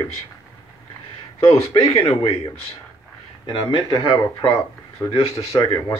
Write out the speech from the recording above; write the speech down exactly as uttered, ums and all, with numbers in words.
So speaking of Williams, and I meant to have a prop, so just a second. Once.